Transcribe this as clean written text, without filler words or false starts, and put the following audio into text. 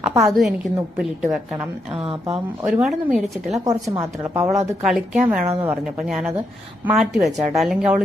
അപ്പോൾ അതും എനിക്കിന്ന് ഉപ്പിലിട്ട് വെക്കണം. അപ്പം ഒരുപാടൊന്നും മേടിച്ചിട്ടില്ല, കുറച്ച് മാത്രമേ ഉള്ളൂ. അപ്പോൾ അവളത് കളിക്കാൻ വേണമെന്ന് പറഞ്ഞു. അപ്പോൾ ഞാനത് മാറ്റി വെച്ചാട്ടോ, അല്ലെങ്കിൽ അവൾ.